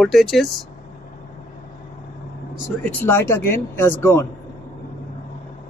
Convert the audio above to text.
Voltage is. So its light again has gone.